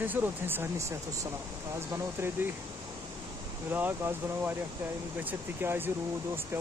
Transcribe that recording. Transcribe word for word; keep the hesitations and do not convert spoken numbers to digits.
रब थैन सारनी सेहत सलामत। आज बनो त्रे दुई व्लॉग, आज बनो वारियाह टाइम गचित तिक्याज़ रूद ओस।